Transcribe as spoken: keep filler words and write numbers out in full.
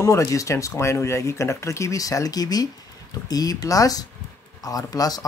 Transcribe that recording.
दोनों resistance combine हो जाएगी, कंडक्टर की भी, सेल की भी, तो E plus R plus.